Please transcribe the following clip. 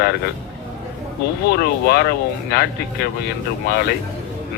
ஒவ்வொரு வாரமும் ஞாயிற்றுக்கிழமை என்று மாலை.